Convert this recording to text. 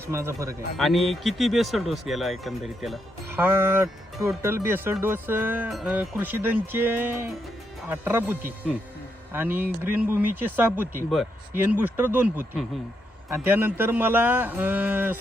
माझा फरक आहे. आणि किती बेसल डोस गेला एकंदरीत त्याला? हा total Basel dose कृषीधनचे 18 पोती आणि ग्रीन भूमीचे 6 पोती, एन बुस्टर 2 पोती. आणि त्यानंतर मला